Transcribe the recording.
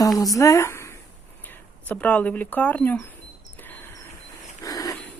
Стало зле, забрали в лікарню.